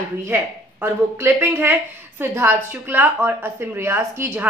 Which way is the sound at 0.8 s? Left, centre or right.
Right.